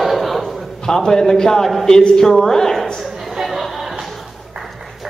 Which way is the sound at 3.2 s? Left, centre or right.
Centre.